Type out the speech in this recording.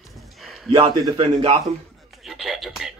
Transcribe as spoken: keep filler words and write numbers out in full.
You out there defending Gotham? You can't defeat